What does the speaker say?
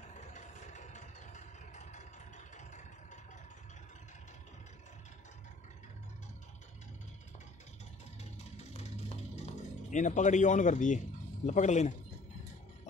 इन्हें पकड़ के ऑन कर दिए, पकड़ लेना।